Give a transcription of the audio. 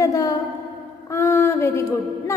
ഏതാ? ആ, very good.